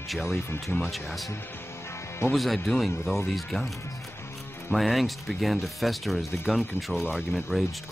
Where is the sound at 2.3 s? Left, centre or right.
Centre.